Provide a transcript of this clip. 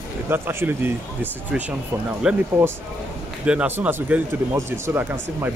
That's actually the situation for now. Let me pause. Then as soon as we get into the masjid, so that I can save my